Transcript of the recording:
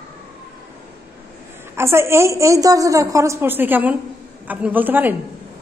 আচ্ছা, এই দরজাটা খরচ পড়ছে কেমন আপনি বলতে পারেন?